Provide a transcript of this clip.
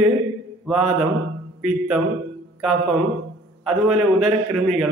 വാതം, പിത്തം, കഫം, അതുപോലെ ഉദരകൃമികൾ.